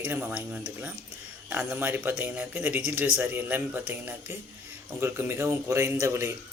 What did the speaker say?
நம்ம வாங்கி வந்துக்கலாம். அந்த மாதிரி பார்த்தீங்கன்னாக்கு இந்த டிஜிட்டல் சாரி எல்லாமே பார்த்தீங்கன்னாக்கு உங்களுக்கு மிகவும் குறைந்த விலை.